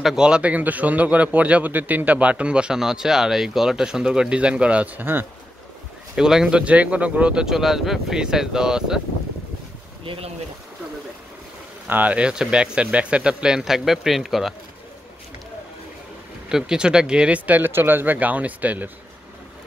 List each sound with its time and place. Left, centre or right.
0.0 s a man's voice: centre
6.1 s a man's voice: centre
11.9 s a man's voice: centre
16.4 s speech: centre